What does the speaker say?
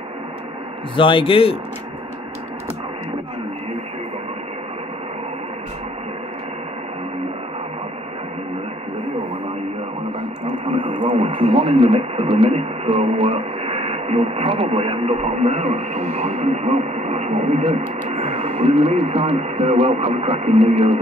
Xiegu. I'll keep an eye on YouTube. I'm going to do that. And I'll in the next video when I bounce out on it as well. There's one in the mix at the minute, so you'll probably end up on there at some point as well. That's what we do. But in the meantime, farewell, have a cracking New Year's.